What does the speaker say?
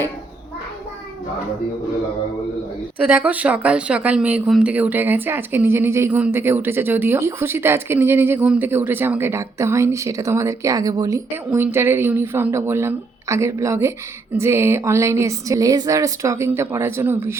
তো দেখো সকাল সকাল মেয়ে ঘুম থেকে উঠে গেছে। আজকে নিজে নিজেই ঘুম থেকে উঠেছে, যদিও কি খুশিতে আজকে নিজে নিজে ঘুম থেকে উঠেছে, আমাকে ডাকতে হয়নি, সেটা তোমাদেরকে আগে বলি। উইন্টারের ইউনিফর্মটা বললাম আগের ব্লগে যে অনলাইনে এসছে। লেজার স্টকিংটা পরার জন্য।